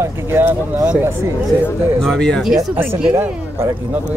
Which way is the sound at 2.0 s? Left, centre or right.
Centre.